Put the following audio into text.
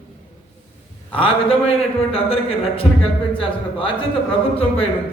ఆ విధమైనటువంటి అందరికీ రక్షణ కల్పించాల్సిన బాధ్యత ప్రభుత్వం పైన ఉంది.